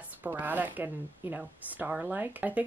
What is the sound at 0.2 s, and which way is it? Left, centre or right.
Speech, right.